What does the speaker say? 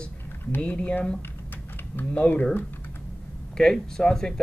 Medium motor. Okay, so I think